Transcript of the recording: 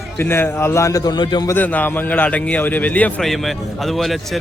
പിന്നെ അള്ളാഹിന്റെ 99 നാമങ്ങൾ അടങ്ങിയ ഒരു വലിയ ഫ്രെയിം, അതുപോലെ.